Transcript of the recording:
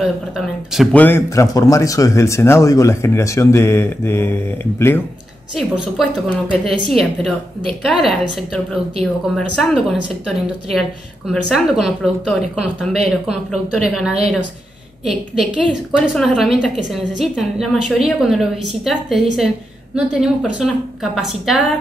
Departamento. ¿Se puede transformar eso desde el Senado, digo, la generación de empleo? Sí, por supuesto, con lo que te decía, pero de cara al sector productivo, conversando con el sector industrial, conversando con los productores, con los tamberos, con los productores ganaderos, de qué, cuáles son las herramientas que se necesitan. La mayoría cuando lo visitas te dicen, no tenemos personas capacitadas.